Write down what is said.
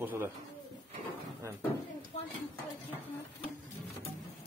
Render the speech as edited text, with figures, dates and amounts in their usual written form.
Болса да.